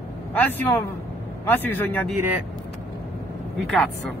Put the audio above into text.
Massimo bisogna dire un cazzo.